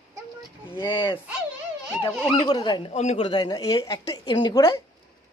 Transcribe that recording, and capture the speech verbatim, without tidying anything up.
Yes, এটা অমনি করে দেয় না, অমনি করে দেয় না, এ একটা এমনি করে।